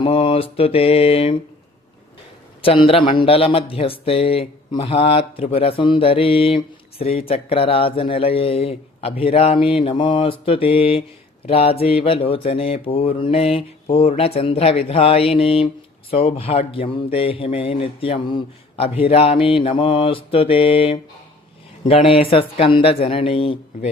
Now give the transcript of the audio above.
నమోస్తుతే. చంద్రమండలమధ్యస్థే మహాత్రిపురసుందరీ శ్రీచక్రరాజనిలయే అభిరామి నమోస్తుతే. రాజీవలోచనే పూర్ణే పూర్ణచంద్రవిధాయిని సౌభాగ్యం దేహి మే నిత్యం అభిరామి నమోస్తుతే. గణేశస్కందజనని.